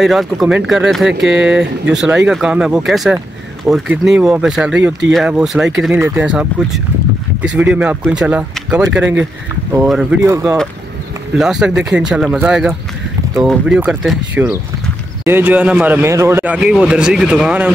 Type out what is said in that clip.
रात को कमेंट कर रहे थे कि जो सिलाई का काम है वो कैसा है और कितनी वो पे सैलरी होती है, वो सिलाई कितनी लेते हैं, सब कुछ इस वीडियो में आपको इंशाल्लाह कवर करेंगे और वीडियो का लास्ट तक देखें, इंशाल्लाह मज़ा आएगा। तो वीडियो करते हैं शुरू। ये जो है ना हमारा मेन रोड है, आगे वो दर्जी की दुकान है।